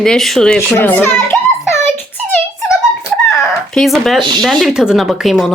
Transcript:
De şuraya koyalım. Arkadaşlar küçücük, şuna baksana. Feyza, ben de bir tadına bakayım onu.